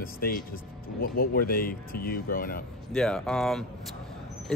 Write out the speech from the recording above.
The state, just what were they to you growing up? Yeah.